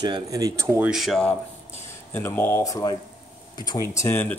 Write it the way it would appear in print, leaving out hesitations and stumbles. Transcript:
At any toy shop in the mall for like between 10 to